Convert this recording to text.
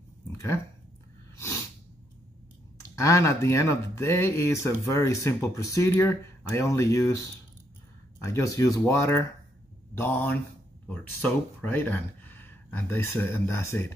Okay. And at the end of the day, it's a very simple procedure. I just use water, Dawn, or soap, right? And that's it.